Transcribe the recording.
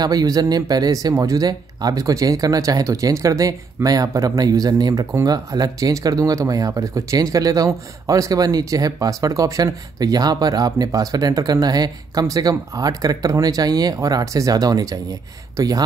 यहाँ पर user name पहले से मौजूद है, आप इसको चेंज करना चाहें तो चेंज कर दें। मैं यहाँ पर अपना यूज़र नेम रखूँगा, अलग चेंज कर दूँगा, तो मैं यहाँ पर इसको चेंज कर लेता हूँ। और इसके बाद नीचे है पासवर्ड का ऑप्शन, तो यहाँ पर आपने पासवर्ड एंटर करना है। कम से कम 8 करेक्टर होने चाहिए और 8 से ज़्यादा होने चाहिए। तो यहाँ